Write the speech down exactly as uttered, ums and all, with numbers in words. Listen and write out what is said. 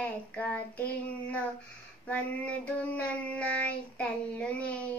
കാത്തിരുന്നോ, വന്നതു നന്നായി തല്ലു.